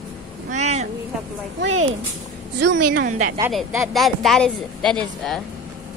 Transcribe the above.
Man, We have like wait. Zoom in on that. That is.